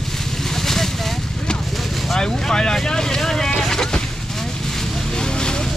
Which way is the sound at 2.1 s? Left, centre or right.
Centre.